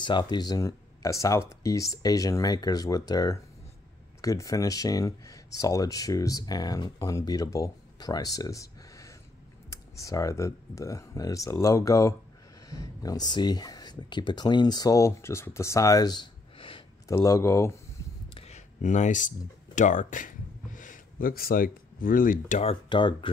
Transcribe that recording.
Southeast Asian makers with their good finishing, solid shoes, and unbeatable prices. Sorry, there's the logo. You don't see, keep a clean sole just with the size, the logo. Nice dark, looks like really dark, dark green.